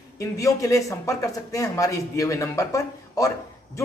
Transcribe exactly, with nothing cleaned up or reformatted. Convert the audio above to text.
इन दियों के लिए संपर्क कर सकते हैं हमारे इस दिए हुए नंबर पर और।